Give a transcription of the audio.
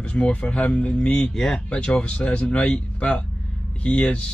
It was more for him than me, which obviously isn't right, but he is.